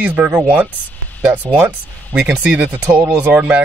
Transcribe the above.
Cheeseburger once. That's once. We can see that the total is automatically.